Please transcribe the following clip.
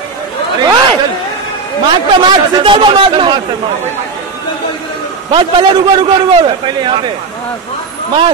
Mark पे mark, सीधा पे मार्क मार्क। बस पहले रुको रुको रुको, पहले यहाँ पे। मार्क।